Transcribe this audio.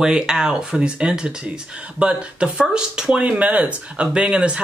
Way out for these entities. But the first 20 minutes of being in this